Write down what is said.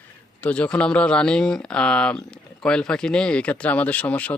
তো যখন আমরা রানিং কয়েল পাখি নেই, এক্ষেত্রে আমাদের সমস্যা।